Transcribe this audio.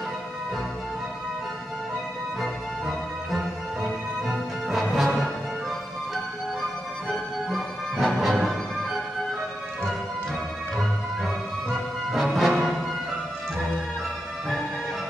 (no speech)